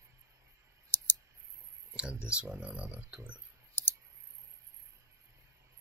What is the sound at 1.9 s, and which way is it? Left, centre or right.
Speech, centre.